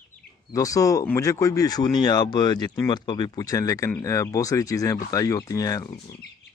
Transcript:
दोस्तों, मुझे कोई भी इशू नहीं है, आप जितनी मरतबा भी पूछें, लेकिन बहुत सारी चीज़ें बताई होती हैं।